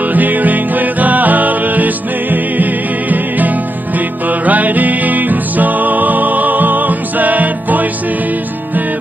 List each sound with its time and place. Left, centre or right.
0.0 s music: right